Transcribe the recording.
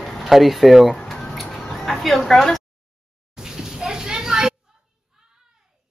How do you feel? I feel grown. It's in my.